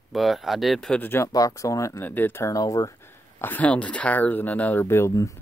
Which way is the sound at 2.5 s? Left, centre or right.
Left.